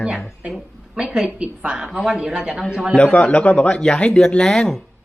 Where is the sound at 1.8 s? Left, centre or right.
Centre.